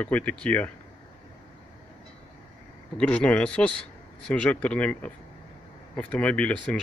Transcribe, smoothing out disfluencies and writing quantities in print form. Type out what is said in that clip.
Какой-то Kia. Погружной насос с инжекторным автомобиля с